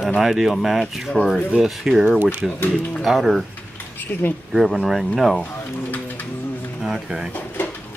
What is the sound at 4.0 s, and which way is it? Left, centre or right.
Speech, left.